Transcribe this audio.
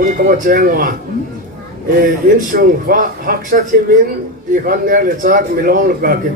Hun ka va cheng ua. Insung kha haksa thim in, ti khan nek leh chak milawng lak a.